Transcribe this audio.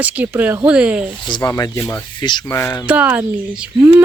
Пригоди З вами Діма Фішмен. Та мій.